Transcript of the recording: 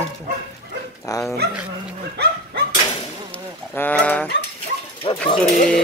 다음. 자, 구슬이.